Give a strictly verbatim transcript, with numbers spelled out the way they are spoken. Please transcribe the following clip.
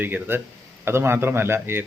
ഉപയോഗിക്കരുത്. അതുമാത്രമല്ല, ഈ.